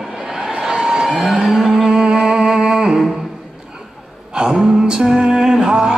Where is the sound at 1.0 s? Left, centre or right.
Centre.